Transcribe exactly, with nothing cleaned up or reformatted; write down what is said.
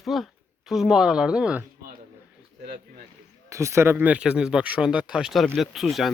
Bu tuz mağaralar değil mi? Tuz mağaraları, tuz terapi merkezi. Tuz terapi merkezindeyiz. Bak şu anda taşlar bile tuz yani.